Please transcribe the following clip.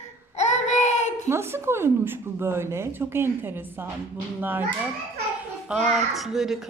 Evet. Nasıl koyulmuş bu böyle? Çok enteresan. Bunlar da ağaçları.